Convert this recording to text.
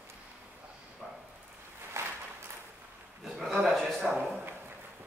Despre toate acestea, nu?